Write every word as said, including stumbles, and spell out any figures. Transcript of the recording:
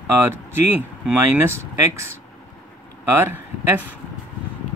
R G minus X R F.